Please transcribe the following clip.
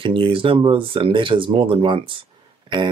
Can use numbers and letters more than once, and